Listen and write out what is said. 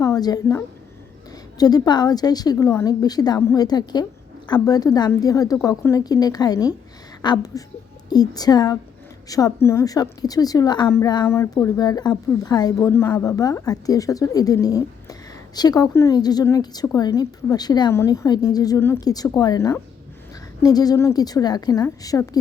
পাওয়া যায় না। যদি পাওয়া যায় সেগুলো অনেক বেশি দাম হয়ে থাকে। আব্বু এত দাম দিয়ে হয়তো কখনো কিনে খায়নি। আব্বুর ইচ্ছা, স্বপ্ন সব কিছু ছিল আমরা, আমার পরিবার, আব্বুর ভাই বোন, মা বাবা, আত্মীয় স্বজন এদের নিয়ে। সে কখনো নিজের জন্য কিছু করেনি। প্রবাসীরা এমনই হয়, নিজের জন্য কিছু করে না, নিজের জন্য কিছু রাখে না, সব।